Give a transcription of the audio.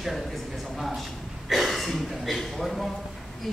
Keletkezik ez a másik színtelen forma.